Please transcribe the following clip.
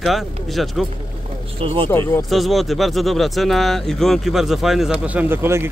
Pisiaczków? 100 zł. 100 zł, bardzo dobra cena i gołąbki bardzo fajne. Zapraszam do kolegi.